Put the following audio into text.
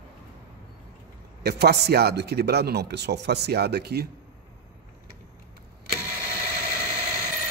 É faceado, equilibrado não, pessoal, faceado aqui.